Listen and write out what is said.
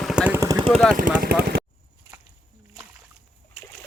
আমি খুব বিপদে আছি মাছ।